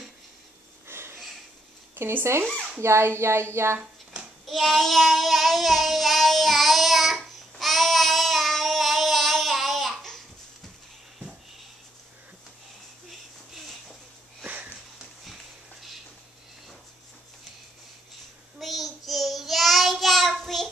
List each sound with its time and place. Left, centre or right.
0.8 s sniff: right
2.0 s speech: right
2.8 s speech: right
4.5 s child singing: centre
13.5 s a sound: centre
14.4 s sniff: right
18.6 s child singing: centre